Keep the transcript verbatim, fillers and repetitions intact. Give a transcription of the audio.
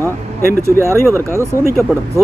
என்று சொல்லி அறிவதற்காக சோதிக்கப்படும்.